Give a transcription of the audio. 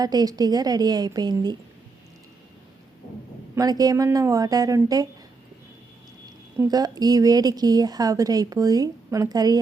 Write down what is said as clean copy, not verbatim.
టేస్టీగా రెడీ అయిపోయింది. మనకేమన్నా వాటర్ ఉంటే ఇంకా ఈ వేడికి ఆవిరైపోయి మన కర్రీ.